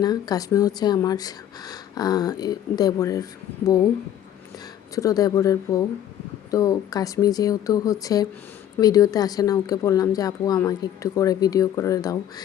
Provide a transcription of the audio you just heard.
না। কাশ্মীর হচ্ছে আমার দেবরের বউ, ছোটো দেবরের বউ। তো কাশ্মীর যেহেতু হচ্ছে ভিডিওতে আসে না, ওকে বললাম যে আপু আমাকে একটু করে ভিডিও করে দাও।